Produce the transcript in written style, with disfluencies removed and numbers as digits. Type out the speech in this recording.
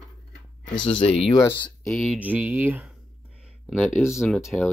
This is a USAG, and that is an